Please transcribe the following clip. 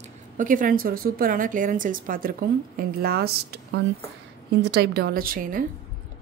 Okay friends, ஒரு சூப்பரான clearance sales பார்த்துருக்கோம். And last one இந்த type dollar chain.